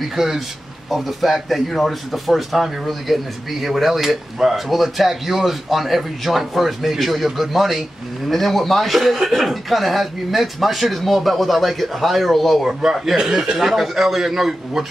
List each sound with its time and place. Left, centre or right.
0.1 s a man's voice: centre
12.6 s a man's voice: centre